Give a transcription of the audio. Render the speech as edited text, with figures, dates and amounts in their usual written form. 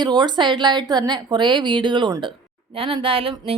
Road സൈഡിലായിട്ട് തന്നെ കുറേ വീടുകളുമുണ്ട്. ഞാൻ എന്തായാലും.